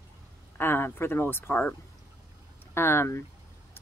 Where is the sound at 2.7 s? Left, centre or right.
Left.